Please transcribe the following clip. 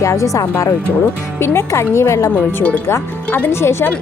അത്യാവശ്യം സാമ്പാർ ഒഴിച്ചോളൂ. പിന്നെ കഞ്ഞിവെള്ളം ഒഴിച്ചു കൊടുക്കുക. അതിനുശേഷം